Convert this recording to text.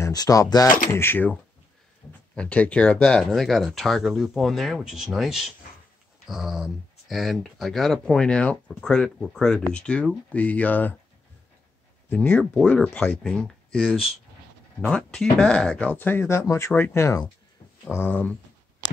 And stop that issue and take care of that. And they got a tiger loop on there, which is nice. And I got to point out, where credit where credit is due, the near boiler piping is not tea bag. I'll tell you that much right now.